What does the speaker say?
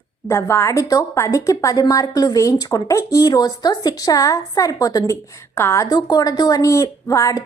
వాడితో 10కి 10 మార్కులు వేయించుకుంటే ఈ రోజుతో శిక్ష సరిపోతుంది. కాదు కూడదు అని వాడి.